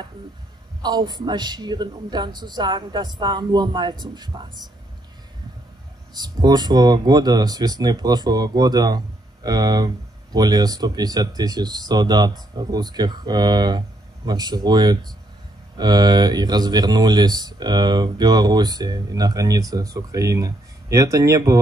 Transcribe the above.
Aufmarschieren, um dann zu sagen, das war nur mal zum Spaß. С прошлого года, с весны прошлого года, более 150 тысяч солдат русских маршируют и развернулись в Беларуси и на границе с Украиной. И это не было.